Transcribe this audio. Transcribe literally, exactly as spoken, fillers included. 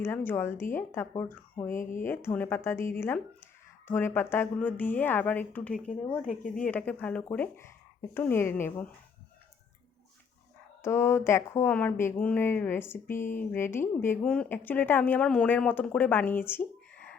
দিলাম জল দিয়ে, তারপর হয়ে গিয়ে ধনে পাতা দিয়ে দিলাম। ধনে পাতাগুলো দিয়ে আবার একটু ঢেকে দেবো। ঢেকে দিয়ে এটাকে ভালো করে একটু নেড়ে নেব। তো দেখো আমার বেগুনের রেসিপি রেডি। বেগুন অ্যাকচুয়ালি এটা আমি আমার মনের মতন করে বানিয়েছি।